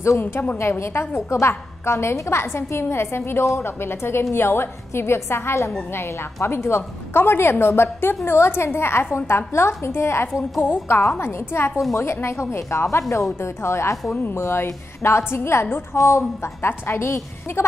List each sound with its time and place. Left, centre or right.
0.2 s a woman's voice: left
0.6 s a woman's voice: left
3.4 s a woman's voice: left
3.8 s a woman's voice: left
10.6 s a woman's voice: left
15.9 s a woman's voice: left
16.6 s a woman's voice: left